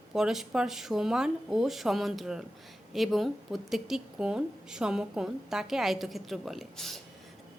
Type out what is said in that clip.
পরস্পর সমান ও সমান্তরাল এবং প্রত্যেকটি কোণ সমকোণ, তাকে আয়তক্ষেত্র বলে।